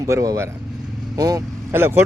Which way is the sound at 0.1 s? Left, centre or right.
Right.